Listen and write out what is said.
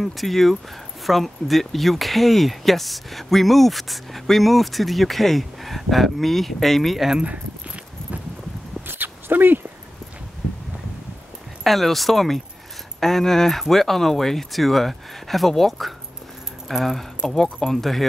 To you from the UK. Yes, we moved. We moved to the UK. Me, Amy and Stormy. And little Stormy. And we're on our way to have a walk. A walk on the hill.